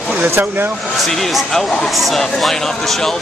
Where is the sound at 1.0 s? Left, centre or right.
Centre.